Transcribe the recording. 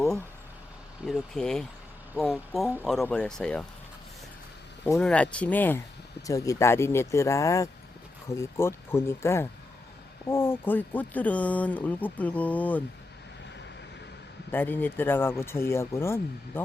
이렇게 꽁꽁 얼어버렸어요. 오늘 아침에 저기 나리네 뜨락 거기 꽃 보니까 거기 꽃들은 울긋불긋 나리네 뜨락하고 저희하고는.